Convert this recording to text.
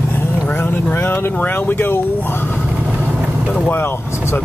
And round and round and round we go. Been a while since I've